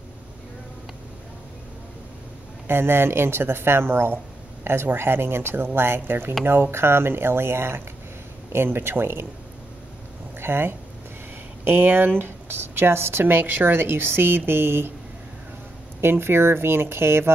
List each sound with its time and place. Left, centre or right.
2.7 s speech: right
10.4 s speech: right
16.0 s speech: right